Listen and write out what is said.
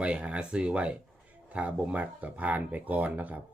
ไว้หาซื้อไว้ ถ้าบ่มักก็ผ่านไปก่อนนะครับ